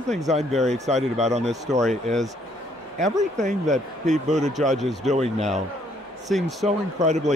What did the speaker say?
Things I'm very excited about on this story is everything that Pete Buttigieg is doing now seems so incredibly